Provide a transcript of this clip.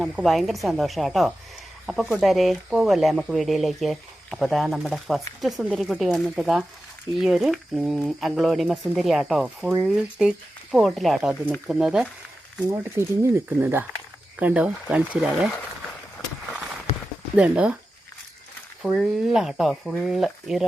നമുക്ക് ഭയങ്കര സന്തോഷമാണ് കേട്ടോ. അപ്പോൾ കൂട്ടുകാരെ, പോകുമല്ലേ നമുക്ക് വീഡിയോയിലേക്ക്. അപ്പോൾ ദാ നമ്മുടെ ഫസ്റ്റ് സുന്ദരിക്കുട്ടി വന്നിട്ട് ദാ ഈ ഒരു അഗ്ലോണിമ സുന്ദരിയാട്ടോ. ഫുൾ തിക്ക് പോട്ടിലാട്ടോ അത് നിൽക്കുന്നത്. ഇങ്ങോട്ട് തിരിഞ്ഞ് നിൽക്കുന്നതാ കണ്ടോ, കാണിച്ചിരാവേ. ഇതുണ്ടോ, ഫുള്ളാട്ടോ, ഫുള്ള് ഈ ഒരു.